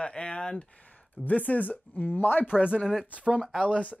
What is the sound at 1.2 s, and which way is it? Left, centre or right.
Speech, left.